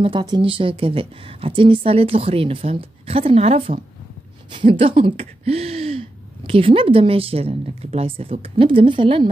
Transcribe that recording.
ما تعطينيش كذا، اعطيني الصالات الآخرين، فهمت؟ خاطر نعرفهم. Donc كيف نبدا ماشية البلايص هذوك، نبدا مثلا.